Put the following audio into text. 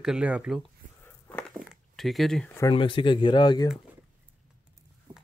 कर लें आप लोग, ठीक है जी। फ्रंट मैक्सी का घेरा आ गया।